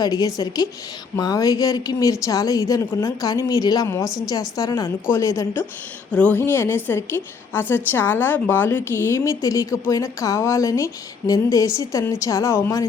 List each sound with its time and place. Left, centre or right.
0.0 s a woman's voice: centre